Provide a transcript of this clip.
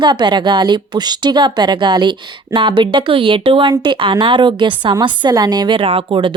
పెరగాలి, పుష్టిగా పెరగాలి, నా బిడ్డకు ఎటువంటి అనారోగ్య సమస్యలు అనేవి రాకూడదు.